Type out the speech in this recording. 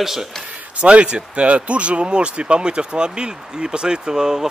Дальше. Смотрите, тут же вы можете помыть автомобиль и посадить его в